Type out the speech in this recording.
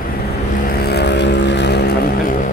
잠실로.